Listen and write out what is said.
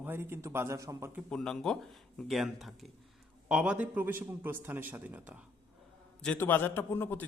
উভয়েরই কিন্তু বাজার সম্পর্কে পূর্ণাঙ্গ জ্ঞান থাকে। অবাধে প্রবেশ এবং প্রস্থানের স্বাধীনতা, যেহেতু বাজারটা পূর্ণ।